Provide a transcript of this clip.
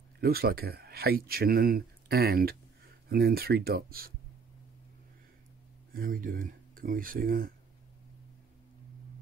Looks like a H and then three dots. How are we doing? Can we see that?